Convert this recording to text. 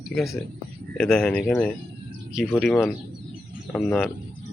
ঠিক আছে? এ দেখেন এখানে কি পরিমাণ আপনার।